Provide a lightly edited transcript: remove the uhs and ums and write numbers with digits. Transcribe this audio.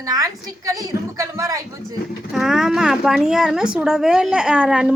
Nonstick கல் இரும்பு கல் மாதிரி ஆயிப்போச்சு. ஆமாம், பணியாரமே சுடவே இல்லை. ரெண்டு.